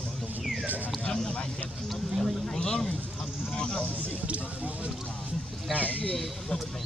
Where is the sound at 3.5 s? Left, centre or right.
Left.